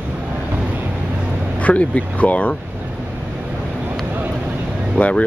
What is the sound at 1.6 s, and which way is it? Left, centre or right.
Speech, left.